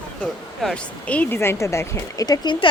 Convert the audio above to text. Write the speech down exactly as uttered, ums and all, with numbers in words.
সুন্দর। এই ডিজাইনটা দেখেন, এটা কিন্তু।